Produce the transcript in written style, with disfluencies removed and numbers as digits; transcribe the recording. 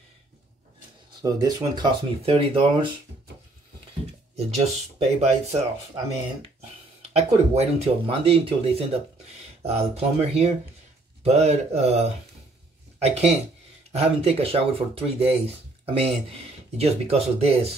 So this one cost me $30. It just paid by itself. I mean, I could have waited until Monday until they send up the plumber here, but I can't. I haven't taken a shower for 3 days. I mean, just because of this.